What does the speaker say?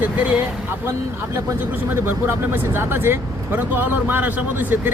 शेतकरी आहे. आपण आपल्या पंचकृषीमध्ये भरपूर आपल्या म्हशी जाताच आहे, परंतु ऑल ओव्हर महाराष्ट्रामधून शेतकरी.